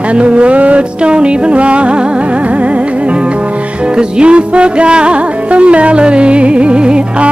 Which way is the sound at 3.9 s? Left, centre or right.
Right.